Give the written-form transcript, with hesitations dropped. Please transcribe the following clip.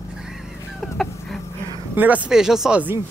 O negócio fechou sozinho.